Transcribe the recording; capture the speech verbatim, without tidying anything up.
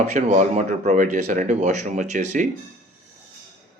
Option wall mounted provide చేశారండి. Washroom వచ్చేసి.